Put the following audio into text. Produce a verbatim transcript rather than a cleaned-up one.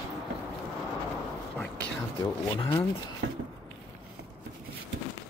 I can't do it with one hand.